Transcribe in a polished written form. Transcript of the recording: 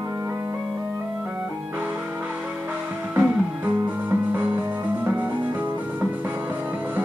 (no speech)